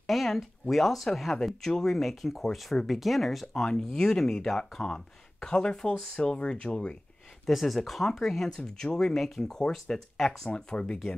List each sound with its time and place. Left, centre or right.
0.0 s speech: centre
7.4 s speech: centre
10.5 s speech: centre